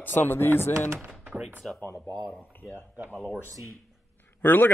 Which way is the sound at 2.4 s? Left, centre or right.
Left.